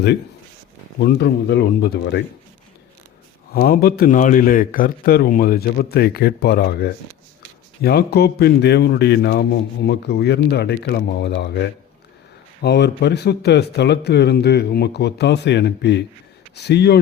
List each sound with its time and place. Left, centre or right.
0.9 s speech: left
3.5 s a man's voice: left